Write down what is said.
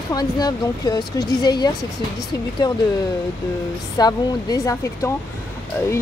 99, donc ce que je disais hier, c'est que ce distributeur de savon désinfectant, il